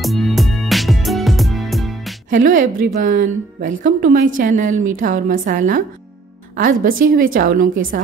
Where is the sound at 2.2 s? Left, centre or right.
Right.